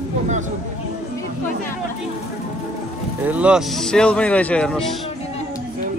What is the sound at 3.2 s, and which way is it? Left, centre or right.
Speech, centre.